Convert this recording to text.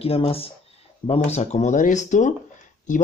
Aquí nada más vamos a acomodar esto y